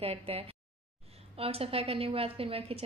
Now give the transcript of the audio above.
करते हैं। और सफाई करने के बाद फिर मैं किचन।